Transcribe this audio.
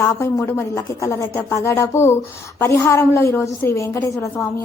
53. మరి lucky colour అయితే పగడపు. పరిహారంలో ఈరోజు శ్రీ వెంకటేశ్వర స్వామి.